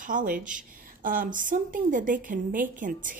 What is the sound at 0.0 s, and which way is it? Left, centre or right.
A woman's voice, right.